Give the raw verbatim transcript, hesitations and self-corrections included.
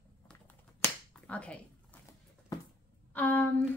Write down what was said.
Okay. Um.